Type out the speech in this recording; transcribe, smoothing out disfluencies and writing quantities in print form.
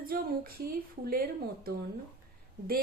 সূর্যমুখী ফুলের মতন।